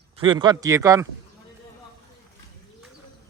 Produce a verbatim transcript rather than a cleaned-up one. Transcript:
พื้นก้อนกรีดก่อน